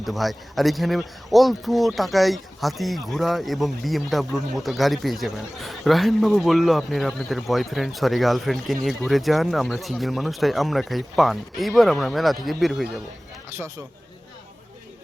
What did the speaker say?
ভাই। আর এখানে অল্প টাকায় হাতি, ঘোড়া এবং বিএমডাব্লিউর মতো গাড়ি পেয়ে যাবেন। রাহেনবাবু বলল, আপনারা আপনাদের বয়ফ্রেন্ড সরি গার্লফ্রেন্ডকে নিয়ে ঘুরে যান, আমরা সিঙ্গেল মানুষ তাই আমরা খাই পান। এইবার আমরা মেলা থেকে বের হয়ে যাব। আসো আসো।